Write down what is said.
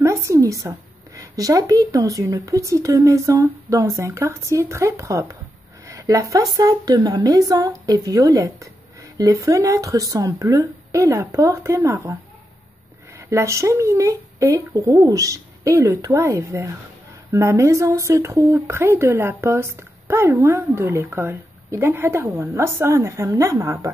Massinissa. J'habite dans une petite maison dans un quartier très propre. La façade de ma maison est violette. Les fenêtres sont bleues et la porte est marron. La cheminée est rouge et le toit est vert. Ma maison se trouve près de la poste, pas loin de l'école. إذا هذا هو النص، رانا فهمناه مع بعض.